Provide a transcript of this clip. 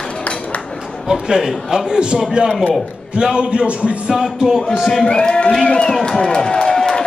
Ok, adesso abbiamo Claudio Squizzato che sembra Lino Toffolo.